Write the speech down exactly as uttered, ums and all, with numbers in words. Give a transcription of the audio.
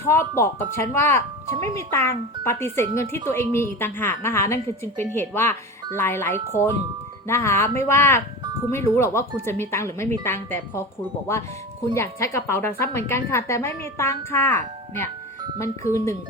ชอบบอกกับฉันว่าฉันไม่มีตังค์ปฏิเสธเงินที่ตัวเองมีอีกต่างหากนะคะ นั่นคือจึงเป็นเหตุว่าหลายๆคนนะคะ ไม่ว่าคุณไม่รู้หรอกว่าคุณจะมีตังค์หรือไม่มีตังค์แต่พอคุณบอกว่าคุณอยากใช้กระเป๋าดังซับเหมือนกันค่ะ แต่ไม่มีตังค์ค่ะเนี่ยมันคือหนึ่ง